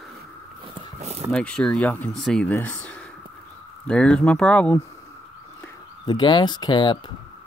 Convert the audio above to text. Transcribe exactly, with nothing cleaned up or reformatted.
Make sure y'all can see this. There's my problem. The gas cap.